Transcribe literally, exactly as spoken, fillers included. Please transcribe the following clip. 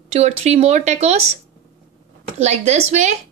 Two or three more tacos like this way.